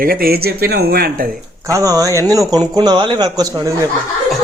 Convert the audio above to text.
జగత్ ఏది చెప్పినా నువ్వే అంటది. కాదా, ఇవన్నీ నువ్వు కొనుక్కున్నావా లేదా కట్టుకొచ్చినావా? నిజం చెప్పు.